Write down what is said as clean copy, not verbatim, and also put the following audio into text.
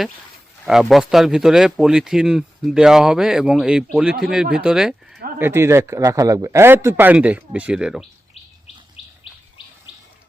বস্তার ভিতরে পলিথিন দেওয়া হবে এবং এই পলিথিনের ভিতরে এটি রাখা লাগবে। এই তুই পানি দে বেশি দে।